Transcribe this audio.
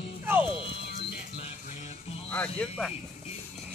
Oh! All right, give it back.